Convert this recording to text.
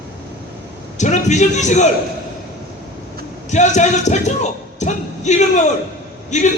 저는 비정규직을 기아차에서 최초로 1200명을.